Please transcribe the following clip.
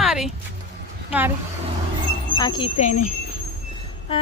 Mari. Mari. Aqui tem, né?